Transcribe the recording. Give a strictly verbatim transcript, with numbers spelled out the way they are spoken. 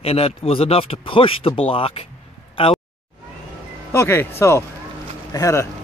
And that was enough to push the block out. Okay, so I had a